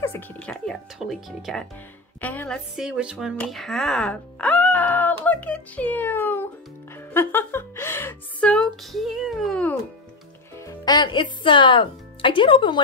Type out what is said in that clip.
It's a kitty cat. Yeah, totally kitty cat. And let's see which one we have. Oh, look at you. So cute. And it's, I did open one.